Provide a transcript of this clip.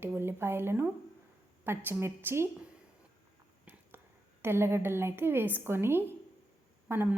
ఉల్లిపాయలను, పచ్చిమిర్చి, తెల్లగడ్డలను అయితే వేసుకొని మనం.